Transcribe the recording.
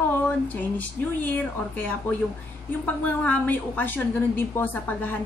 Taon, Chinese New Year, or kaya po yung pag mga may okasyon, ganun din po sa paghahanda.